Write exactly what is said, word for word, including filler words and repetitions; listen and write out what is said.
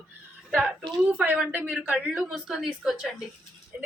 Two five అంటే మీరు కళ్ళు మూసుకొని తీసుకోవచ్చండి.